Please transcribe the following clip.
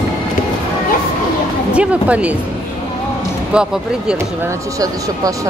Где вы полезли? Папа, придерживай, иначе сейчас еще Паша.